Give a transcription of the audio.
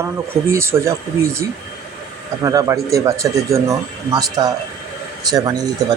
বানানো খুবই সোজা, খুবই ইজি। আপনারা বাড়িতে বাচ্চাদের জন্য নাস্তা হিসেবে বানিয়ে দিতে পারেন।